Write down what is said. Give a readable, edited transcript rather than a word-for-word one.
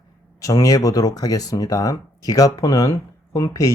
정리해 보도록 하겠습니다. 기가폰은 홈페이지.